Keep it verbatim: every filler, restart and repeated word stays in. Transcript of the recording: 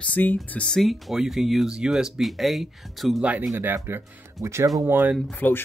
C to C, or you can use U S B A to Lightning adapter, whichever one floats